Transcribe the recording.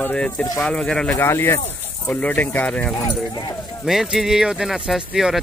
और तिरपाल वगैरह लगा लिया और लोडिंग कर रहे हैं अल्हम्दुलिल्लाह। मेन चीज़ यही होती है ना, सस्ती और।